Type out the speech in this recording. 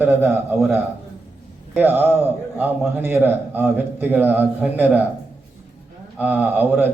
ಅವರ ಆ ಮಹನೀಯರ, ಆ ವ್ಯಕ್ತಿಗಳ, ಆ ಗಣ್ಯರ, ಅವರ.